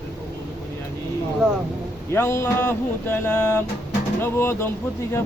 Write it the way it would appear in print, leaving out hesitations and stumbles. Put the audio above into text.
কবুল করিয়া নিন। ইয়া আল্লাহু তাআলা, নব দম্পতিকে।